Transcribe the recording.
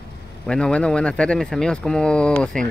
Bueno, buenas tardes, mis amigos. ¿Cómo se